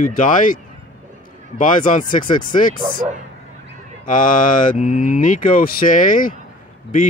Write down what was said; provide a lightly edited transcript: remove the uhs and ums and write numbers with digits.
Dite, Bison 666, Nico Shea, B.